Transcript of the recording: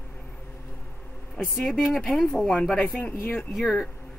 I see it being a painful one, but I think you're